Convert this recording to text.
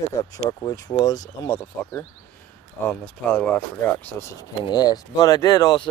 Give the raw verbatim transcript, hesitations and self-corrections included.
Pickup truck, which was a motherfucker. Um, that's probably why I forgot, because I was such a pain in the ass. But I did also.